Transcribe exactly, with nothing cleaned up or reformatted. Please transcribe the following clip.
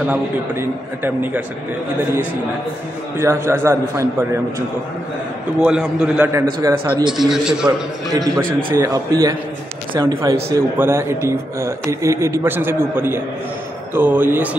ना वो पेपर ही अटैम्प्ट नहीं कर सकते। इधर ये सीन है, पचास पचास हज़ार भी फ़ाइन पड़ रहे हैं बच्चों को। तो वो अल्हम्दुलिल्लाह अटेंडेंस वगैरह सारी एटी से एटी परसेंट से अप ही है, सेवेंटी फाइव से ऊपर है, eighty eighty percent से भी ऊपर ही है। तो ये सीन।